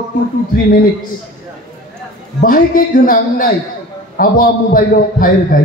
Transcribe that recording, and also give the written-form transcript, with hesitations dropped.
2 to 3 minutes. Bahai khe gwnang wngnai abo a mobile o phai rwkha.